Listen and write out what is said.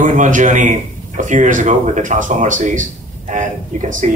2-in-1 journey a few years ago with the Transformer series, and you can see